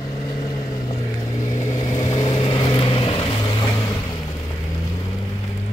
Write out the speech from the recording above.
(no speech)